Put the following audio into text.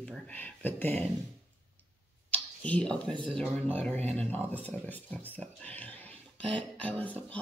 But then he opens the door and let her in and all this other stuff. So, but I was